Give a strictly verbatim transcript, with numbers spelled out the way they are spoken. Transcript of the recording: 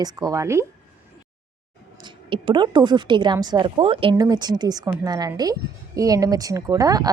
చేసుకోవాలి. ఇప్పుడు two fifty grams వరకు ఎండుమిర్చిని తీసుకుంటున్నానండి. ఈ ఎండుమిర్చిని కూడా.